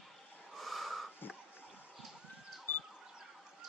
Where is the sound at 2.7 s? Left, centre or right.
Left.